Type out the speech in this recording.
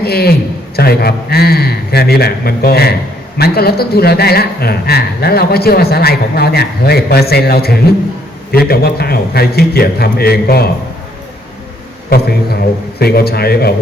เอง ใช่ครับ แค่นี้แหละมันก็ มันก็ลดต้นทุนเราได้ละ แล้วเราก็เชื่อว่าสาหร่ายของเราเนี่ยเฮ้ยเปอร์เซ็นต์เราถึง เพียงแต่ว่าถ้าเอาใครขี้เกียจทำเองก็ซื้อเขาใช้